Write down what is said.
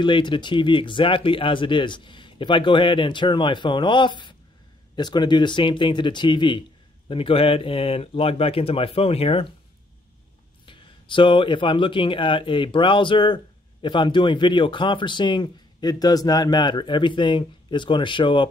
Relayed to the TV exactly as it is. If I go ahead and turn my phone off, it's going to do the same thing to the TV. Let me go ahead and log back into my phone here. So if I'm looking at a browser, if I'm doing video conferencing, it does not matter. Everything is going to show up.